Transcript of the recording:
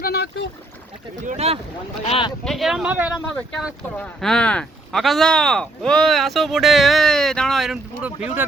হ্যাঁ, এরম ভাবে ক্যাচ করো। হ্যাঁ আকাশ দাও, ওই আসো বোর্ডে, এই দাঁড়াও, এরকম পুরো ভিউটা।